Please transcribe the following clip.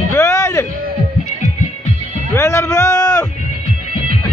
Good. Well done, bro.